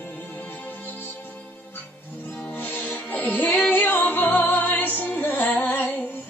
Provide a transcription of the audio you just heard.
I hear your voice and I.